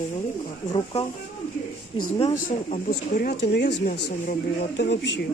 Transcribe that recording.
Велика, в руках і з м'ясом або з курятиною. Я з м'ясом робила, то взагалі.